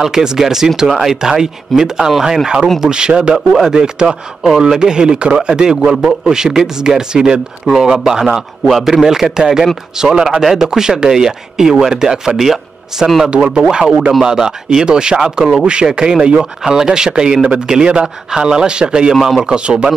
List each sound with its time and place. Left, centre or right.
0.0 s a man's voice: centre
3.3 s a man's voice: centre
3.7 s speech: right
4.4 s a man's voice: centre
15.6 s speech: right
19.1 s a man's voice: centre
19.4 s speech: right